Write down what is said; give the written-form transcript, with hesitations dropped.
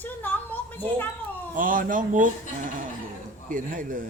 ชื่อน้องมุกไม่ใช่น้องโม อ๋อ น้องมุก เปลี่ยนให้เลย